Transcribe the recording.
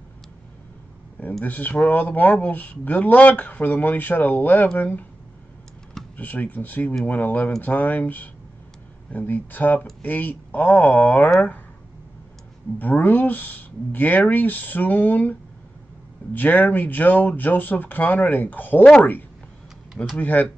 And this is for all the marbles. Good luck for the money shot 11. Just so you can see, we went 11 times. And the top 8 are Bruce, Gary, Soon, Jeremy, Joe, Joseph, Conrad, and Corey. Looks we had